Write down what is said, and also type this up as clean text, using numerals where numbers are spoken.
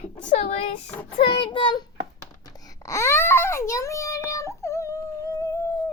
Çalıştırdım. Aa, yanıyorum.